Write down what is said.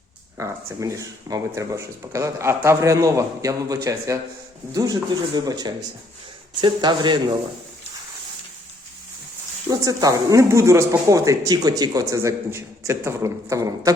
А, це мені ж, мабуть, треба щось показати. А, Таврія Нова. Я вибачаюся. Я дуже-дуже вибачаюся. Це Таврія Нова. Ну, це Таврія. Не буду розпаковувати, тільки-тільки це закінчу. Це Таврон. Таврон. Так.